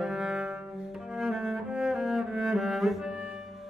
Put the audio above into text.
(no speech)